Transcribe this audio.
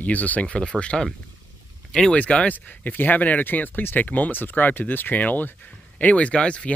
Use this thing for the first time. Anyways, guys, if you haven't had a chance, please take a moment, subscribe to this channel. Anyways, guys, if you